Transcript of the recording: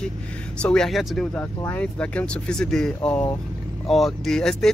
So we are here today with our clients that came to visit the estate.